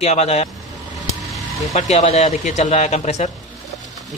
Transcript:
की आवाज़ आया, ये पट की आवाज़ आया। देखिए चल रहा है कंप्रेसर।